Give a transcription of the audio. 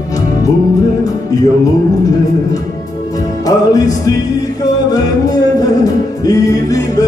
Bure i oluje, ali stihove njene i.